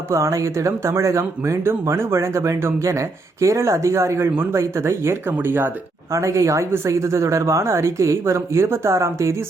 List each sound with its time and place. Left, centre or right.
0.1 s speech: right